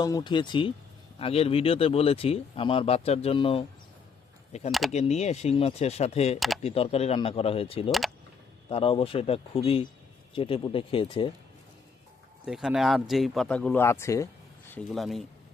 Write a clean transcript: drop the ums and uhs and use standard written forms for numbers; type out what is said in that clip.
উঠিয়েছি, আগের ভিডিওতে বলেছি আমার বাচ্চার জন্য এখান থেকে নিয়ে শিং মাছের সাথে একটি তরকারি রান্না করা হয়েছিল। তারা অবশ্য এটা খুবই চেটে পুটে খেয়েছে। তো এখানে আর যেই পাতাগুলো আছে সেগুলো আমি